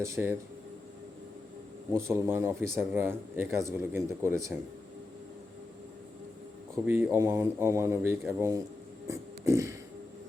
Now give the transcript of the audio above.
দেশের মুসলমান অফিসাররা এই কাজগুলো কিন্তু করেছেন। খুবই অমানবিক এবং।